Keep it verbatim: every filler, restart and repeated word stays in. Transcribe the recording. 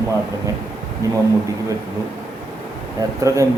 മാത്രമേ ഇനി മമ്മൂട്ടിക്ക് പറ്റുള്ളൂ. എത്ര ഗംഭീര.